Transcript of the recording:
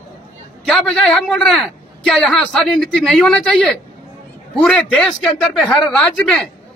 क्या बजाय हम बोल रहे हैं, क्या यहाँ स्थानीय नीति नहीं होना चाहिए? पूरे देश के अंदर में हर राज्य में।